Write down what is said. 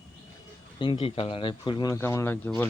Pinki colour. এই ফুলগুলো কেমন লাগছে বল।